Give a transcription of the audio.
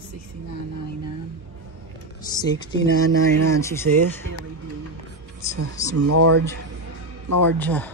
$69.99. $69.99, she says. It's some large, large.